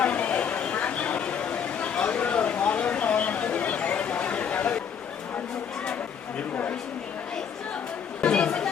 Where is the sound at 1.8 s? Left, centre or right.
Centre.